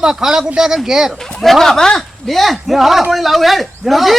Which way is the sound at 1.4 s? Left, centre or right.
Centre.